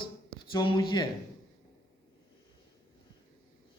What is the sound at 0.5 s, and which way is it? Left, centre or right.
Speech, centre.